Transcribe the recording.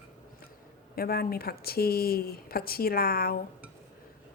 แม่บ้านมีผักชี ผักชีลาว